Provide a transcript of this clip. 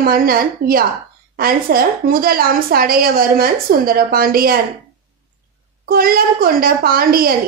மன்னன் யார்? ஆன்சர் முதலாம் சடையவர்மன் சுந்தரபாண்டியன். கொல்லம் கொண்ட பாண்டியன்.